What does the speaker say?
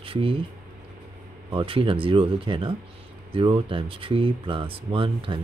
3, or 3 times 0 also can, 0 times 3 plus 1 times